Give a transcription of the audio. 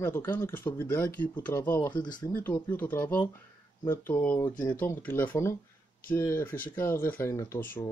Να το κάνω και στο βιντεάκι που τραβάω αυτή τη στιγμή, το οποίο το τραβάω με το κινητό μου τηλέφωνο και φυσικά δεν θα είναι τόσο.